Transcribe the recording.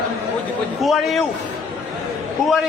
Who are you? Who are